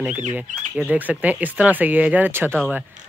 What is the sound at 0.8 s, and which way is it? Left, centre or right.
Speech, right.